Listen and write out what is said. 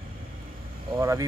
और अभी।